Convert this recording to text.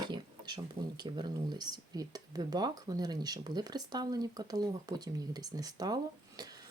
Такі шампуньки вернулись від Bebak. Вони раніше були представлені в каталогах, потім їх десь не стало.